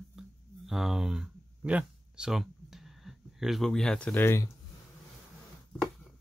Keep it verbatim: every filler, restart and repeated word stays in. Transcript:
Um, yeah, so here's what we had today.